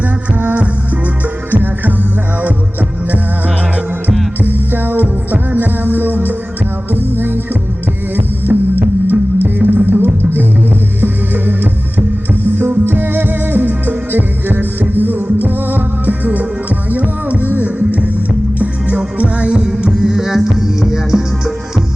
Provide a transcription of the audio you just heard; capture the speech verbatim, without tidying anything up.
ระธาตุพุทธเพื่อคำเล่าตำนาน เจ้าฟ้าน้ำลมข่าวคุ้นให้ชุ่มเย็น เป็นสุขเจ สุขเจ ได้เกิดเป็นลูกพ่อลูกขอย่อมือขึ้น ยกไว้เมื่อเสียน